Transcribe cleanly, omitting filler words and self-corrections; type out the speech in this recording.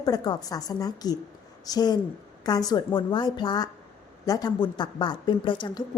ประกอบศาสนกิจ เช่น การสวดมนต์ไหว้พระ และทำบุญตักบาตรเป็นประจำทุก